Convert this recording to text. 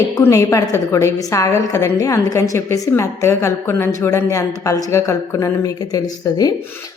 ఎక్కువ నెయ్యి పడుతుంది కూడా, ఇవి సాగాలి కదండి, అందుకని చెప్పేసి మెత్తగా కలుపుకున్నాను. చూడండి ఎంత పలచగా కలుపుకున్నాను మీకే తెలుస్తుంది.